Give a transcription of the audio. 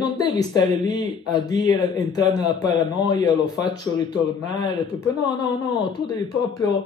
Non devi stare lì a dire, entrare nella paranoia, lo faccio ritornare, no, no, no, tu devi proprio